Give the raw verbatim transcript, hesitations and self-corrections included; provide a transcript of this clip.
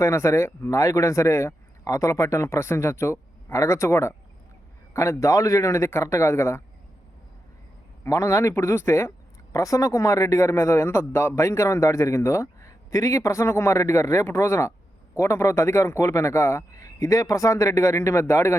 అయినా సరే, నాయకుడైనా సరే అవతల పార్టీలను ప్రశ్నించవచ్చు, అడగచ్చు కూడా. కానీ దాడులు చేయడం అనేది కరెక్ట్ కాదు కదా. మనం కానీ ఇప్పుడు చూస్తే ప్రసన్న కుమార్ రెడ్డి గారి మీద ఎంత దా భయంకరమైన దాడి జరిగిందో, తిరిగి ప్రసన్న కుమార్ రెడ్డి గారు రేపటి రోజున కూటమి ప్రభుత్వ అధికారం కోల్పోయినాక ఇదే ప్రశాంత్ రెడ్డి గారి ఇంటి మీద దాడి.